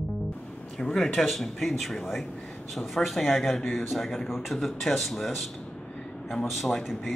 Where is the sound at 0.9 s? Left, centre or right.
Centre.